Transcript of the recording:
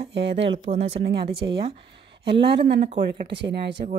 ഏത് എളുപ്പമെന്ന് വെച്ചിട്ടുണ്ടെങ്കിൽ അത് ചെയ്യുക. എല്ലാവരും തന്നെ കോഴിക്കട്ട ശനിയാഴ്ച.